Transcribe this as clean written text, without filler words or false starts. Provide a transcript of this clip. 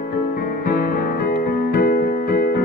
(no speech)